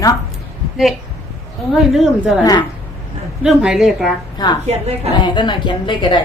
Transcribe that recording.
เนาะ เลขเอ้ยลืมซะละเนาะ ลืมให้เลขละ ค่ะ เขียนเลยค่ะ ให้ต้นหน่อยเขียนเลขก็ได้